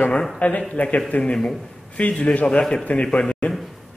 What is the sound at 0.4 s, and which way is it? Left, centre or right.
A man's voice, left.